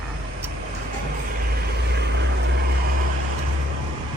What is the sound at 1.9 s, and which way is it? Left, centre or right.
Vehicle, right.